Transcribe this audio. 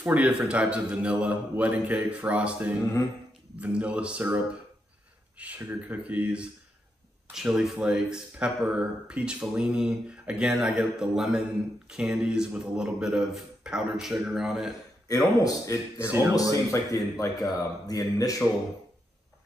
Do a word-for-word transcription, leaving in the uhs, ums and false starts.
forty different types of vanilla, wedding cake, frosting, mm-hmm. vanilla syrup, sugar cookies, chili flakes, pepper, peach Fellini. Again, I get the lemon candies with a little bit of powdered sugar on it. It almost it, it almost seems like the like uh, the initial.